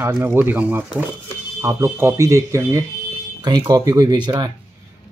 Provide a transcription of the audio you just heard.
आज मैं वो दिखाऊंगा आपको। आप लोग कॉपी देखते होंगे, कहीं कॉपी कोई बेच रहा है।